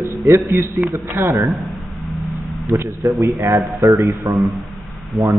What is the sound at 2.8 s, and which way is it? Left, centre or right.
Speech, right.